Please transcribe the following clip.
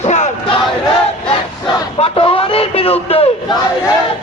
পাটোয়ারির বিরুদ্ধে।